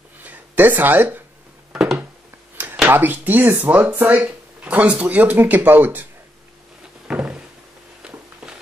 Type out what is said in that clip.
Deshalb habe ich dieses Werkzeug konstruiert und gebaut.